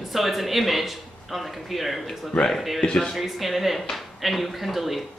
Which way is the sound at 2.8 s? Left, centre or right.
Left.